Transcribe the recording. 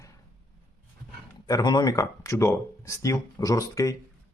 Ергономіка чудова. Стіл жорсткий.